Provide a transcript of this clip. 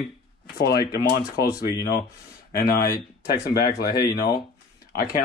For like a month closely, you know, and I text him back like, hey, you know, I can't.